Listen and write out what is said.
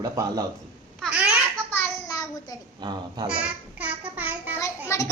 కూడా పాలు తాగుతుంది. కాక పాలు తాగుతుంది. పాలు తాగుతుంది. కాక పాలు తాగుతుంది.